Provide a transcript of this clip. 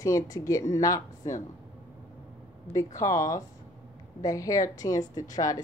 Tend to get knots in them because the hair tends to try to